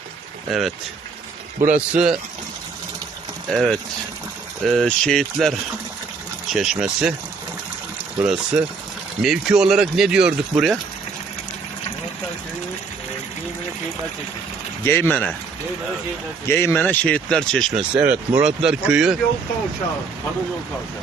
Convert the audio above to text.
Evet. Burası evet Şehitler Çeşmesi. Burası. Mevki olarak ne diyorduk buraya? Muratlar Köyü, Geymene Şehitler Çeşmesi. Geymene. Geymene Şehitler Çeşmesi. Geymene Şehitler Çeşmesi. Evet, Muratlar Köyü. Yol kavşağı. Kadın Yol Kavşağı.